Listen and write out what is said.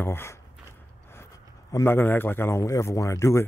I'm not going to act like I don't ever want to do it.